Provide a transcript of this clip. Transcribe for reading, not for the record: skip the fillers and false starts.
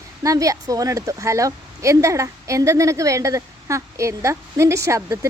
Navya ഫോണെടുത്തു. Hello, എന്താടാ, എന്താ നിനക്ക് വേണ്ടത്? ആ, എന്താ നിന്റെ ശബ്ദത്തിന്?